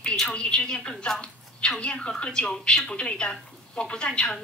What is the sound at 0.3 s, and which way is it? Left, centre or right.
A woman's voice, left.